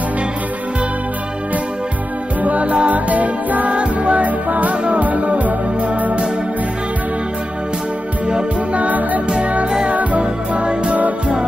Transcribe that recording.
Ua laei taua i faloaloaga. Ia puna e pea le alofa i lo.